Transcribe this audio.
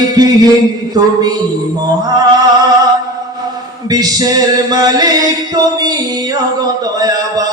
মালিকহীন তুমি মহান, বিশ্বের মালিক তুমি অগদয়াবান।